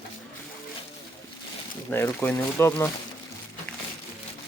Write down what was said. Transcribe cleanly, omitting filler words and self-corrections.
З нею рукою неудобно.